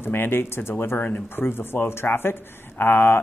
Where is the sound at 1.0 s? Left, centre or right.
Left.